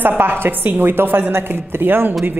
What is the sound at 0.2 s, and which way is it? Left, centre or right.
A woman's voice, right.